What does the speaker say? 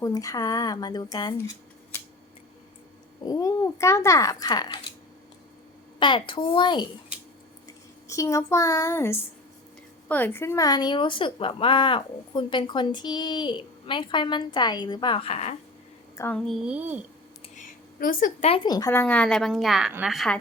คุณค่ะ มาดูกัน อู้เก้าดาบค่ะ แปดถ้วย King of Wands เปิดขึ้นมานี้รู้สึกแบบว่าคุณเป็นคนที่ไม่ค่อยมั่นใจหรือเปล่าคะ กองนี้ รู้สึกได้ถึงพลังงานอะไรบางอย่างนะคะ